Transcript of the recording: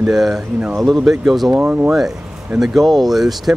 you know, a little bit goes a long way. And the goal is